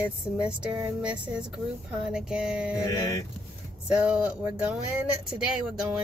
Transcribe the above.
It's Mr. and Mrs. Groupon again. Hey. So today we're going